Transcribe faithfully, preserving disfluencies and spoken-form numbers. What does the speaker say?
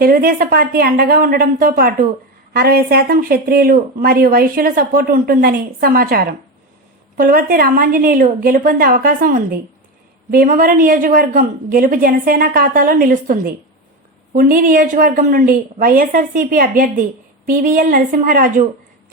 Telugu Desam party అండగా ఉండడంతో పాటు అరవై శాతం క్షత్రియులు మరియు వైశ్యుల సపోర్టు ఉంటుందని సమాచారం. పులవర్తి రామాంజనేయులు గెలుపొందే అవకాశం ఉంది. భీమవరం నియోజకవర్గం గెలుపు జనసేన ఖాతాలో నిలుస్తుంది. ఉండి నియోజకవర్గం నుండి వైఎస్ఆర్సీపీ అభ్యర్థి పీవీఎల్ నరసింహరాజు.